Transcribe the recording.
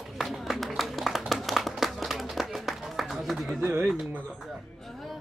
आजदेखि चाहिँ है मिङमाको।